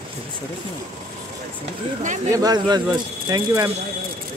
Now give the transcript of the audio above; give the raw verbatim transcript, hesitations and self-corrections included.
ये बस बस बस, thank you ma'am.